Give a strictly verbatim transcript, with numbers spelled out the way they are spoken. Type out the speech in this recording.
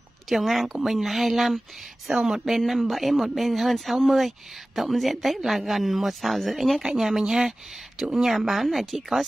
Chiều ngang của mình là hai mươi lăm, sâu một bên năm mươi bảy, một bên hơn sáu mươi. Tổng diện tích là gần một sào rưỡi nhé cả nhà mình ha. Chủ nhà bán là chỉ có.